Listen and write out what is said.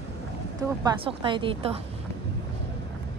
Ito, pasok tayo dito.